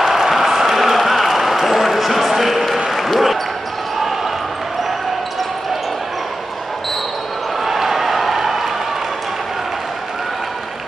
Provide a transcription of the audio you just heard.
Basket and a foul for Justin Wright.